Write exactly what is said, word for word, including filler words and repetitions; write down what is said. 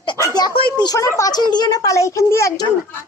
দেখো, এই পিছনের পাঁচিল দিয়ে না পালা, এখান দিয়ে একজন।